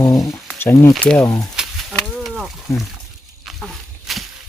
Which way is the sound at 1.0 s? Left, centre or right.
Centre.